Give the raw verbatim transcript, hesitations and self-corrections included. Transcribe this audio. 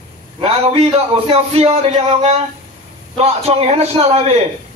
Nga ka wi do ko siao sio de liang nga to chong he national highway.